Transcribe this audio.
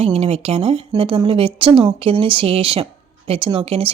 ഇങ്ങനെ വെക്കാൻ. എന്നിട്ട് നമ്മൾ വെച്ച് നോക്കിയതിന് ശേഷം.